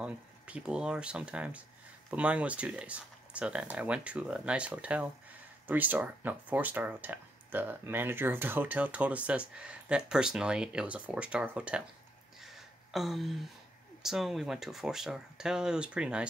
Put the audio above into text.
People are sometimes, but mine was 2 days. So then I went to a nice hotel, 3-star, no, 4-star hotel. The manager of the hotel told us that personally it was a 4-star hotel. So we went to a 4-star hotel. It was pretty nice.